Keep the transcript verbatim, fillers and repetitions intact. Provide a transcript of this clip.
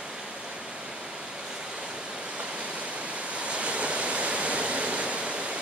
(no speech)